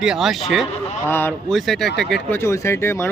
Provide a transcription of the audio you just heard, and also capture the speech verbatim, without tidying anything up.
আসছে। আর ওই সাইডে একটা গেট করেছে, ওই সাইডে মানুষ।